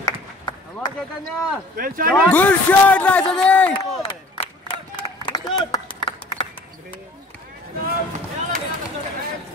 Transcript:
Good shot, Raisani.